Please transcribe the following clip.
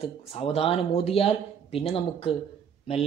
സാവധാനം ഓതിയാൽ പിന്നെ നമുക്ക് മെല്ലെ.